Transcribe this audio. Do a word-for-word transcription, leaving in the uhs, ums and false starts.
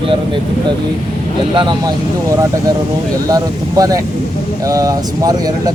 ಅವರ ನೇತೃತ್ವದಲ್ಲಿ ಎಲ್ಲ ನಮ್ಮ ಹಿಂದೂ ಹೋರಾಟಗಾರರು ಎಲ್ಲರೂ ತುಂಬಾ ಸುಮಾರು ಎರಡು.